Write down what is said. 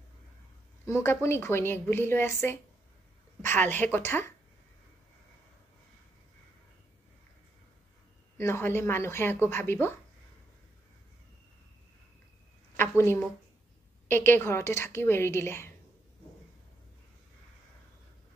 মোক আপুনি ঘৈণীয়েক বুলি লৈ আছে, ভালহে কথা। নহ'লে মানুহে আকৌ ভাবিব আপুনি মোক একে ঘৰতে থাকিও এৰি দিলে।